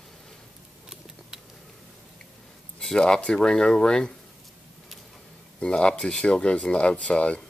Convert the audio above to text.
This is your OptiRing O-ring, and the OptiSeal goes on the outside.